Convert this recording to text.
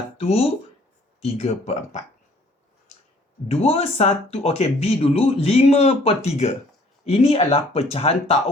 3 per 4. 2, 1, okey, B dulu, 5 per 3. Ini adalah pecahan tak.